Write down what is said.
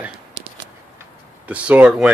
The sword wins.